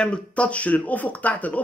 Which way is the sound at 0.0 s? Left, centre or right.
Left.